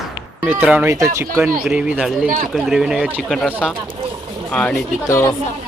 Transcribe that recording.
मित्रांनो, इथं chicken gravy झालेली आहे. चिकन ग्रेव्ही नाही, चिकन रस्सा. आणि तिथं.